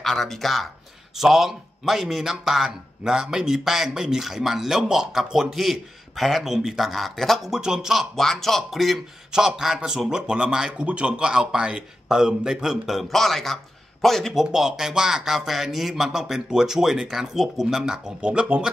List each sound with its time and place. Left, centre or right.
0.0 s a man's voice: centre
7.4 s a man's voice: centre
8.2 s speech: centre
9.3 s a man's voice: centre
14.3 s a man's voice: centre